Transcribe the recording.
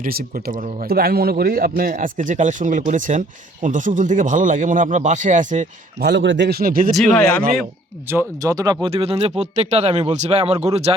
Receive করতে পারবো ভাই। তবে আমি মনে করি আপনি আজকে যে কালেকশনগুলো করেছেন, কোন দর্শক দল থেকে ভালো লাগে, মনে হয় আপনার বাসায় আছে, ভালো করে দেখে শুনে ভিজিট। জি ভাই, আমি যতটা প্রতিবেদন যে প্রত্যেকটাতে আমি বলছি ভাই, আমার গরু যা।